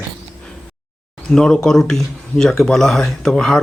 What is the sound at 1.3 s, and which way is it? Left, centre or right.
Speech, centre.